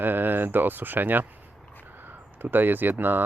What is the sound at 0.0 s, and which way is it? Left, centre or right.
Speech, right.